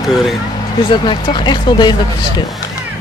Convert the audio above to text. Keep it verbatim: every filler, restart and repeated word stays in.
Keuringen. Dus dat maakt toch echt wel degelijk verschil.